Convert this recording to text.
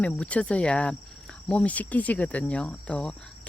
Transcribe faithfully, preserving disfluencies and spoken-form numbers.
묻혀져야 몸이 씻기지거든요. 또.